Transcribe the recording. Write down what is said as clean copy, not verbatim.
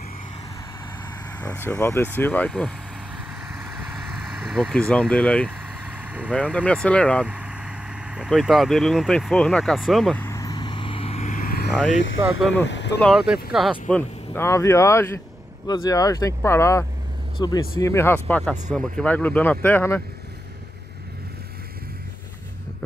O seu Valdeci vai com o voquizão dele aí. O velho anda meio acelerado. Mas coitado dele, não tem forro na caçamba. Aí tá dando. Toda hora tem que ficar raspando. Dá uma viagem, duas viagens, tem que parar, subir em cima e raspar a caçamba, que vai grudando a terra, né?